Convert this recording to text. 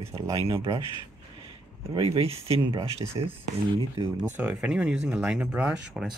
With a liner brush, a very, very thin brush this is, and you need to know. So if anyone using a liner brush, what I